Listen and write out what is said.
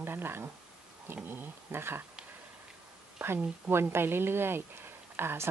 ด้านหลัง อย่างนี้นะคะ พันวนไปเรื่อยๆ